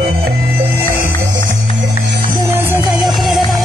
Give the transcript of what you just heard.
Dengan selesainya penandatanganan.